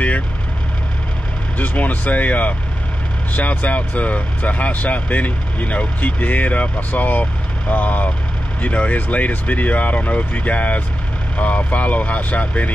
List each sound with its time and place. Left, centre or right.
1.6 s speech: left